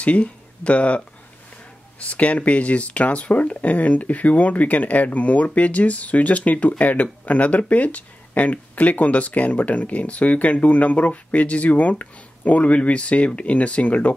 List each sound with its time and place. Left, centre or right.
0.0 s speech: left